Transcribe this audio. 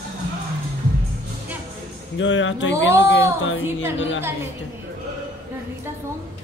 Yo ya estoy viendo que ya está viniendo la gente. Perlitas son.